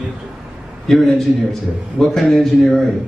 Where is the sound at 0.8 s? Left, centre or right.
Centre.